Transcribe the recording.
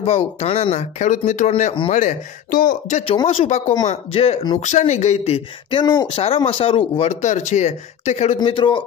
ભાવ ધાણાના ખેડૂત મિત્રોને મળે તો જે ચોમાસું પાકોમાં જે નુકસાની ગઈ હતી તેનું સારામાં સારું વળતર છે તે ખેડૂત મિત્રો.